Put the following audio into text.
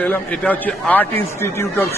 এলাম। এটা হচ্ছে art institute of.